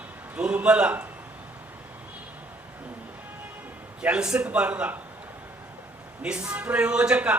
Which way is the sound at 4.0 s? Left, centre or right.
Centre.